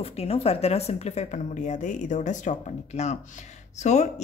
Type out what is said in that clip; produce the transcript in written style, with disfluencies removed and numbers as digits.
15உம் ஃபர்தராக சிம்பிளிஃபை பண்ண முடியாது, இதோட ஸ்டாப் பண்ணிக்கலாம். ஸோ.